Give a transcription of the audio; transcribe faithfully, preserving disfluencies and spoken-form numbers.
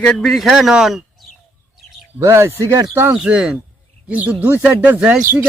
Cigarette বিড়ি খেয়ে নন। ভাই, সিগারেট টানছেন, কিন্তু দুই চারটা যাই সিগারেট।